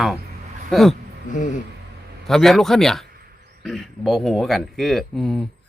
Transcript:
อ้าว ทะเบียนรถคันเนี่ย บ่ฮู้กันคือ อืม